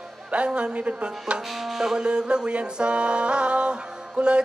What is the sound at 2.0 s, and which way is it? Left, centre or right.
Music, right.